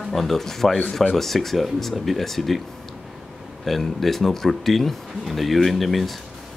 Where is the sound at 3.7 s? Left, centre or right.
Centre.